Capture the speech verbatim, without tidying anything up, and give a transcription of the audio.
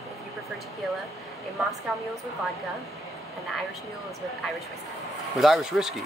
If you prefer tequila. A Moscow Mule is with vodka, and the Irish Mule is with Irish whiskey. With Irish whiskey.